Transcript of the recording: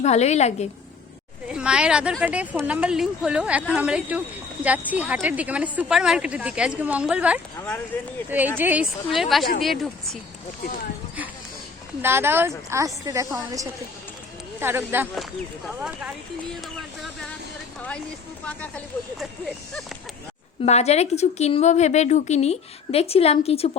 ভালোই লাগে। মায়ের আধার কার্ডে phone number link হলো। এখন আমরা একটু যাচ্ছি হাটের দিকে, মানে সুপার মার্কেটের দিকে। আজকে মঙ্গলবার, তো এই যে এই স্কুলের পাশে দিয়ে ঢুকছি। দাদাও আসছে দেখো আমাদের সাথে, তারক দা। বাজারে কিছু কিনবো ভেবে ঢুকিনি, দেখছিলাম কিছু।